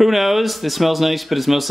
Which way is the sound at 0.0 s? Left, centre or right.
Centre.